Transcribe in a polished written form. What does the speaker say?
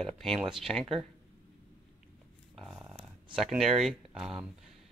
A painless chancre. Secondary,